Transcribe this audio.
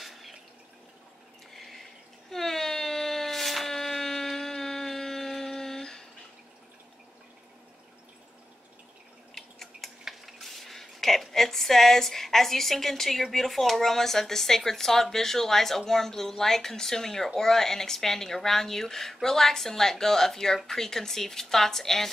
Okay, it says, as you sink into your beautiful aromas of the sacred salt, visualize a warm blue light consuming your aura and expanding around you. Relax and let go of your preconceived thoughts and